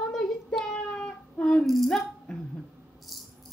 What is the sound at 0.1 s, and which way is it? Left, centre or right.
Child singing, centre.